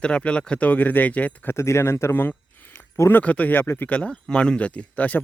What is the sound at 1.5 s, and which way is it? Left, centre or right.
Speech, left.